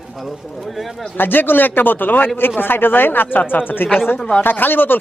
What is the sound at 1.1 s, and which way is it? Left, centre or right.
Speech, left.